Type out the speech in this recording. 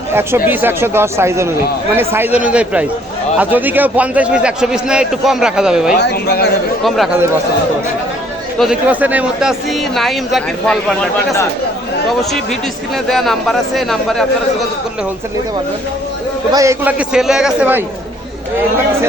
120, 110 size অনুযায়ী, মানে size অনুযায়ী প্রাইস। আর যদি কেউ 50 পিস 100 পিস নেয়, একটু কম রাখা যাবে ভাই, কম রাখা যাবে। আচ্ছা, বুঝতে পারছি। তো দেখতে পাচ্ছেন এই মুহূর্তে আছি নাইম জাকির ফল ভান্ডার, ঠিক আছে? তো অবশ্যই ভিডিও স্ক্রিনে দেওয়া নাম্বার আছে, এই নাম্বারে আপনারা যোগাযোগ করলে হোলসেল নিতে পারবেন। তো ভাই, এগুলা কি সেল হয়ে গেছে ভাই? এগুলা কি?